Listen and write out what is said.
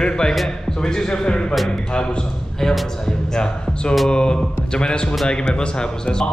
Favorite bike है। So which is your favorite bike? Hayabusa. Hayabusa, Hayabusa. Yeah. So जब मैंने इसको बताया कि मेरे पास Hayabusa है।